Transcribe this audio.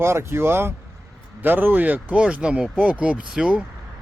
Парк ЮА дарує кожному покупцю.